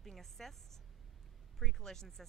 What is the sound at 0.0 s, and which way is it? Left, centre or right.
A woman's voice, centre.